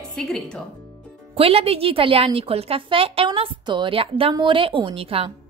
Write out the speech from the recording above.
Segreto. Quella degli italiani col caffè è una storia d'amore unica.